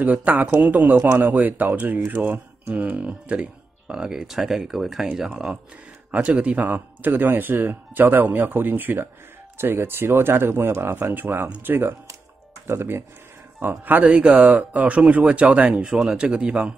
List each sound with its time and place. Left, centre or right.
0.0 s speech: right; by 5.0 s centre
6.1 s speech: right
13.6 s speech: right
15.8 s speech: centre